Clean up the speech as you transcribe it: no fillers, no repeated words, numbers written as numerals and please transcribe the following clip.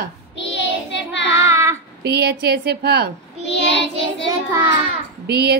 P A से फा। PHA से फा। PHA से फा। BA।